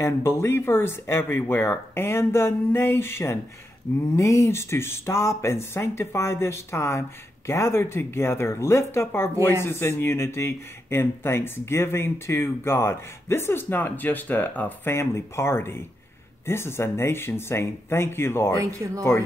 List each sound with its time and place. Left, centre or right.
0.0 s speech: left
15.0 s speech: left
18.6 s speech: right